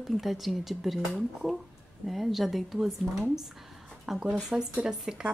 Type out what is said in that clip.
Pintadinha de branco, né? Já dei duas mãos. Agora é só esperar secar.